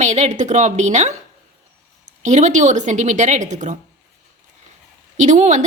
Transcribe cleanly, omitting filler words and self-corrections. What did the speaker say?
எதை எடுத்துக்கிறோம் அப்படின்னா 21 சென்டிமீட்டரை எடுத்துக்கிறோம். இதுவும் வந்து